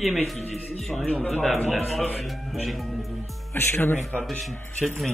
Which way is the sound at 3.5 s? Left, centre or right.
Left.